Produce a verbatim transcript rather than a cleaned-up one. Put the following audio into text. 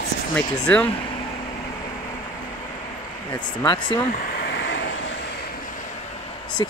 Let's make a zoom. That's the maximum.